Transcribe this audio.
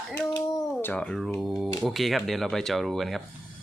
รู เจาะรูโอเคครับเดี๋ยวเราไปเจาะรูกันครับ